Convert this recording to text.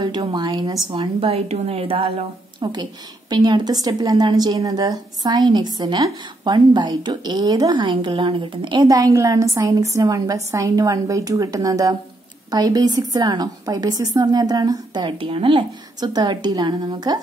To -1/2 എന്ന് എഴുതാമല്ലോ. Okay, പിന്നെ അടുത്ത സ്റ്റെപ്പിൽ എന്താണ് ചെയ്യുന്നത്? സൈൻ എക്സിന് 1/2 ഏത് ആംഗിളിലാണ് കിട്ടുന്നത്? ഏത് ആംഗിളാണ് സൈൻ എക്സിന് സൈനിന് 1/2 കിട്ടുന്നത്? Pi by സിക്സിലാണോ? Pi by six എന്ന് പറഞ്ഞാൽ എത്രയാണ്? 30 ആണല്ലേ. സോ 30-യിലാണ് നമുക്ക്.